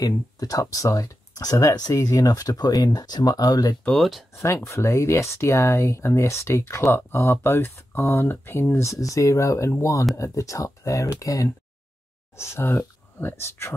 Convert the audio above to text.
In the top side. So that's easy enough to put in to my OLED board. Thankfully, the SDA and the SDCLK are both on pins 0 and 1 at the top there again. So let's try.